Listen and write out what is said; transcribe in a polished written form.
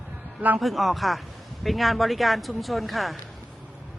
รังผึ้งออกค่ะ เป็นงานบริการชุมชนค่ะ